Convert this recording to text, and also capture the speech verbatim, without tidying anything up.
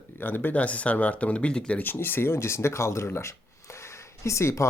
Yani bedelsiz sermaye arttırımını bildikleri için hisseyi öncesinde kaldırırlar. Hisseyi